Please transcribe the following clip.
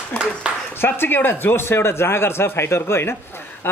साँच्चीकै एउटा जोस छ, एउटा जाँगर छ फाइटरको होइन।